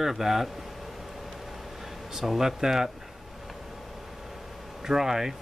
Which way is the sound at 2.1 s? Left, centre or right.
Centre.